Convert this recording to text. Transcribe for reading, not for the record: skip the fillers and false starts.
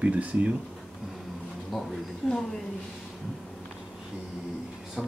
To see you? Not really. Not really. He.